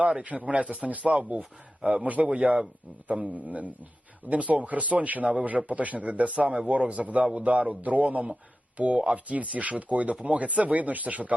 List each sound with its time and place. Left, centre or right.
0.3 s a man's voice: right